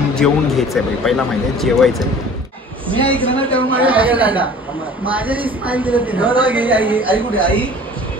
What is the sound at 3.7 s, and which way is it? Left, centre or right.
A woman's voice, centre.